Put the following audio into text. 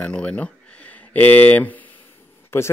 La nube, ¿no? Pues.